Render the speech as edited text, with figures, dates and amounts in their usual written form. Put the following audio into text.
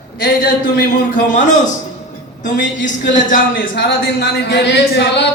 এই যে তুমি মূর্খ মানুষ, তুমি স্কুলে যাওনি, সারাদিন নানির গিয়ে পিছে। আরে শালা।